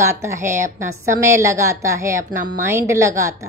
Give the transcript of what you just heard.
है, अपना समय लगाता है, अपना माइंड लगाता।